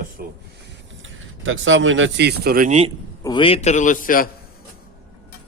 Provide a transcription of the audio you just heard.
Так само і на цій стороні витерлося.